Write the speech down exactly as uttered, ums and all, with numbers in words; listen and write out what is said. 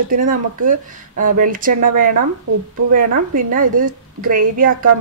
നമുക്ക് വെളിച്ചെണ്ണ വേണം, ഉപ്പ് വേണം, പിന്നെ ഇത് ഗ്രേവി ആക്കാൻ.